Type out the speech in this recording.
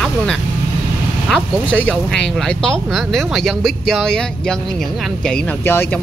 Ốc luôn nè. Ốc cũng sử dụng hàng loại tốt nữa. Nếu mà dân biết chơi á, dân những anh chị nào chơi trong.